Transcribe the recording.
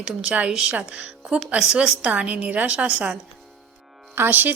तुमच्या आयुष्यात खूप अस्वस्थ आणि निराश असाल. आशेचा.